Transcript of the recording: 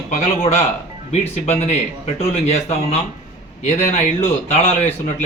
పగలు కూడా బీట్ సిబ్బందిని పెట్రోలింగ్ చేస్తూ ఉన్నాం. ఏదైనా ఇల్లు తాళాలు వేస్తున్నట్లు.